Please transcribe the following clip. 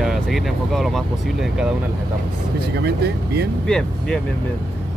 A seguir enfocado lo más posible en cada una de las etapas. Físicamente, ¿bien? Bien, bien, bien, bien.